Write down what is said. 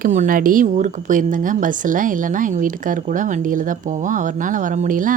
முன்னாடி ஊருக்கு போயிருந்தேங்க பஸ்ஸில். இல்லைன்னா எங்கள் வீட்டுக்காரர் கூட வண்டியில் தான் போவோம். அவர்னால் வர முடியல.